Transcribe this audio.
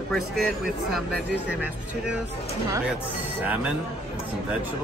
Brisket with some veggies and mashed potatoes. I got salmon and some vegetables.